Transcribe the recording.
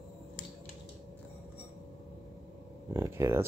Okay, that's